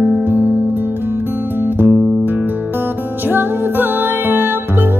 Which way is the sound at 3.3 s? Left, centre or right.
Right.